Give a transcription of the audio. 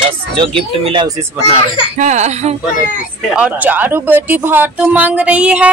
बस जो गिफ्ट मिला उसी से बना रहे हैं। हाँ। और चारू बेटी भात मांग रही है।